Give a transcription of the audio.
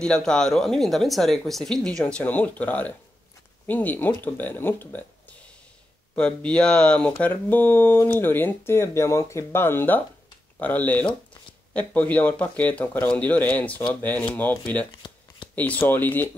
Di Lautaro. A me viene da pensare che queste Field Vision siano molto rare. Quindi molto bene, molto bene. Poi abbiamo Carboni, Laurienté, abbiamo anche Banda, parallelo. E poi chiudiamo il pacchetto ancora con Di Lorenzo, va bene, Immobile e i soliti.